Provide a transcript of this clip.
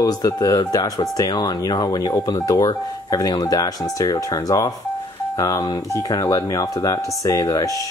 That the dash would stay on. You know how when you open the door, everything on the dash and the stereo turns off? He kind of led me off to that to say that I